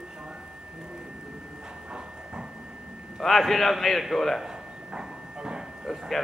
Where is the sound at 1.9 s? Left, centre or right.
Right.